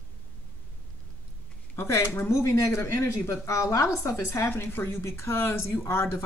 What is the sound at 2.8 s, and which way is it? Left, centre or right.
Speech, left.